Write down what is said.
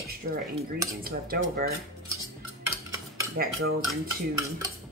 Extra ingredients left over that goes into